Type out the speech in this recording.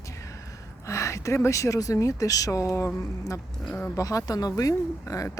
І треба ще розуміти, що багато новин.